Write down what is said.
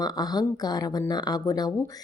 ಅಹಂಕಾರವನ್ನು ಹಾಗೂ ನಾವು.